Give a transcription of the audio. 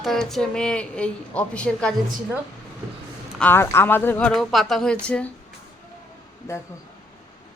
হয়েছে, মেয়ে এই অফিসের কাজে ছিল, আর আমাদের ঘরেও পাতা হয়েছে দেখো।